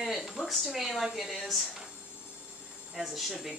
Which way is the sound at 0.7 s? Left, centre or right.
Centre.